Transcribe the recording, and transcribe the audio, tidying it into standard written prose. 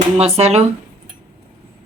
મસાલો.